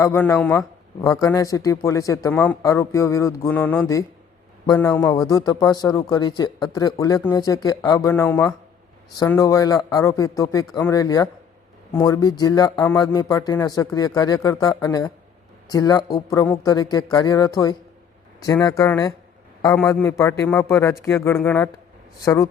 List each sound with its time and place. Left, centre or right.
0.0 s a man's voice: centre